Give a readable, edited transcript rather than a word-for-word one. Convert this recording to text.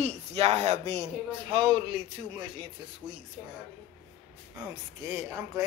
Y'all have been totally too much into sweets, bro. I'm scared. I'm glad.